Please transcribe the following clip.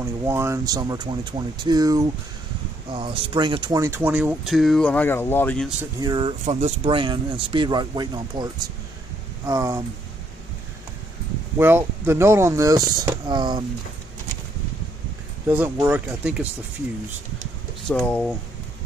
2021, summer 2022, spring of 2022, and I got a lot of units sitting here from this brand and Speedrite waiting on parts. Well, the note on this doesn't work. I think it's the fuse. So